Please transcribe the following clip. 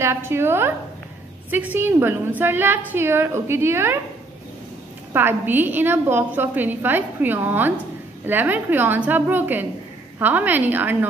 Left here? 16 balloons are left here. Okay, dear. Part B, in a box of 25 crayons, 11 crayons are broken. How many are not?